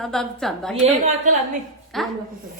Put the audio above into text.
ಅದು ಚಂದ. ಏನು ಹಾಕಲ್ಲ ಅನ್ನಿ.